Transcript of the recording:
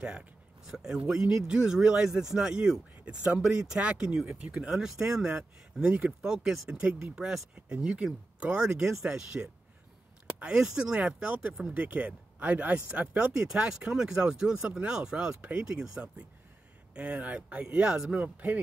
Attack. So, and what you need to do is realize that it's not you. It's somebody attacking you. If you can understand that, and then you can focus and take deep breaths, and you can guard against that shit. I felt it from Dickhead. I felt the attacks coming because I was doing something else, right? I was painting and something. And I was in the middle of painting.